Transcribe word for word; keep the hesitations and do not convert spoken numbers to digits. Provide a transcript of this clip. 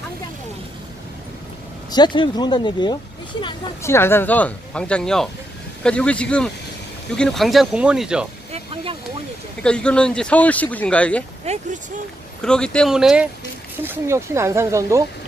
광장공원. 지하철역 들어온다는 얘기예요? 네, 신안산. 신안산선 광장역. 그러니까 여기 지금 여기는 광장공원이죠. 네, 광장공원이죠. 그러니까 이거는 이제 서울시 부지인가요, 이게? 네, 그렇죠. 그러기 때문에 신풍역 신안산선도.